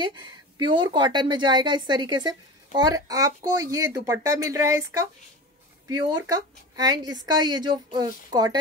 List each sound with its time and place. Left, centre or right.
0.0 s a woman's voice: centre
6.3 s a woman's voice: centre